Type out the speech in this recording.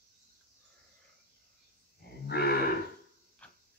(no speech)